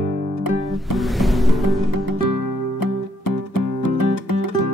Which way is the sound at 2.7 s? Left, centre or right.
Left.